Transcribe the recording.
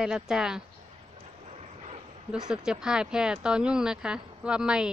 แล้วจ้า รู้สึกจะพ่ายแพ้ต่อยุงนะคะ ว่าไม้